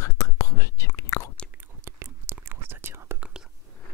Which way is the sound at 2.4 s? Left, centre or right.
Right.